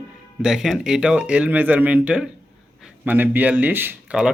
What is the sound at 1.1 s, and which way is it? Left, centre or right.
Speech, right.